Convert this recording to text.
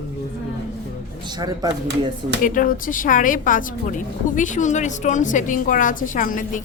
5.5 ভরি আছে। এটা হচ্ছে 5.5 ভরি। খুবই সুন্দর স্টোন সেটিং করা আছে সামনের দিকে।